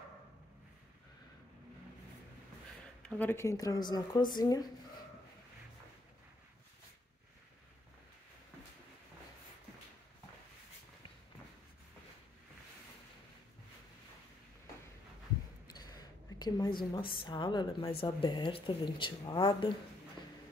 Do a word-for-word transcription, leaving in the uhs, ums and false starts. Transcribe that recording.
Agora que entramos na cozinha. Aqui mais uma sala, ela é mais aberta, ventilada.